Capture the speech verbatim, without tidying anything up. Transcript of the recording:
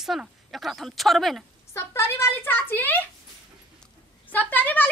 सुन, एकरा त हम छोड़बै न। सप्तरी वाली चाची, सप्तरी वाली।